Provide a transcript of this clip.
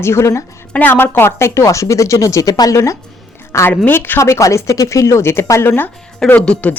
হলো না, মানে আমার কর্তা একটু অসুবিধার জন্য যেতে পারলো না। আর মেঘ সবে কলেজ থেকে ফিরলো, যেতে পারলো না। রোদ্দুর তো।